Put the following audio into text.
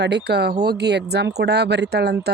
ಕಡಿಕ ಹೋಗಿ ಎಕ್ಸಾಮ್ ಕೂಡ ಬರಿತಾಳಂತ.